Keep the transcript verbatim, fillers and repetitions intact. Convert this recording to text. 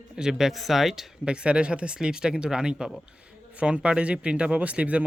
এই যে back side, back সাইডের সাথে স্লিভসটা কিন্তু রানিং পাবো। ফ্রন্ট পার্টে যে প্রিন্টটা পাবো স্লিভসের।